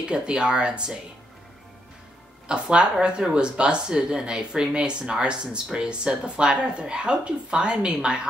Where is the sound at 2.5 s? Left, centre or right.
Right.